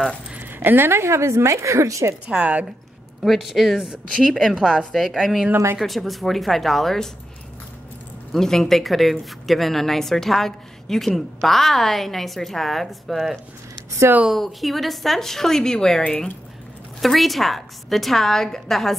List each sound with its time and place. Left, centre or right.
0.4 s a woman's voice: right
2.2 s speech: right
3.3 s a woman's voice: centre
4.1 s a woman's voice: centre
8.3 s a woman's voice: centre
17.0 s a woman's voice: centre